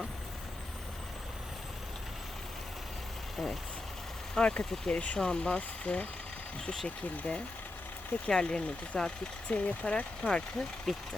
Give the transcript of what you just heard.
Evet. Arka tekeri şu an bastı. Şu şekilde. Tekerlerini düzeltti. 2T yaparak parkı bitti.